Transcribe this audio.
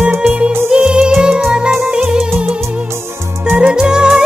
පෙම් ගීය අනන්තේ තරු.